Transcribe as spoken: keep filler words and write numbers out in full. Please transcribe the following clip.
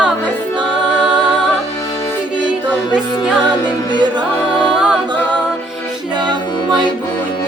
Весна, світом весняним вбирала, шлях у майбутнє.